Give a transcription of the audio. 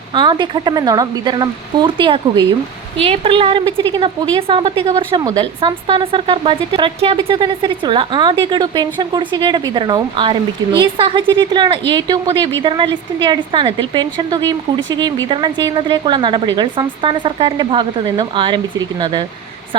ആദ്യഘട്ടമെന്നോണം വിതരണം പൂർത്തിയാക്കുകയും ഏപ്രിൽ ആരംഭിച്ചിരിക്കുന്ന പുതിയ സാമ്പത്തിക വർഷം മുതൽ സംസ്ഥാന സർക്കാർ ബജറ്റ് പ്രഖ്യാപിച്ചതനുസരിച്ചുള്ള ആദ്യ ഗഡു പെൻഷൻ കുടിശ്ശികയുടെ വിതരണവും ആരംഭിക്കുന്നു. ഈ സാഹചര്യത്തിലാണ് ഏറ്റവും പുതിയ വിതരണ ലിസ്റ്റിന്റെ അടിസ്ഥാനത്തിൽ പെൻഷൻ തുകയും കുടിശ്ശികയും വിതരണം ചെയ്യുന്നതിലേക്കുള്ള നടപടികൾ സംസ്ഥാന സർക്കാരിന്റെ ഭാഗത്തു നിന്നും ആരംഭിച്ചിരിക്കുന്നത്.